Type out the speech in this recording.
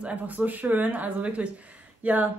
Ist einfach so schön, also wirklich, ja.